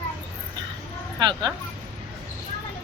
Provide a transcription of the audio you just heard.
हा का?